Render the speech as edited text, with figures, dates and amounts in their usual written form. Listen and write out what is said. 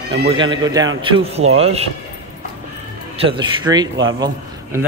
And we're going to go down 2 floors to the street level, and